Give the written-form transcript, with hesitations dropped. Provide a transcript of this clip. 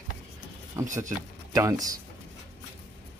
I'm such a dunce.